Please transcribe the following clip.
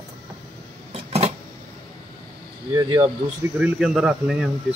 ये जी अब दूसरी ग्रिल के अंदर रख लेंगे हम।